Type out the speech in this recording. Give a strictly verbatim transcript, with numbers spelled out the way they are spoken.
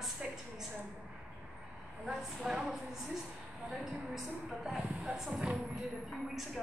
Mastectomy sample. And that's like, I'm a physicist, I don't do gruesome, but that, that's something we did a few weeks ago.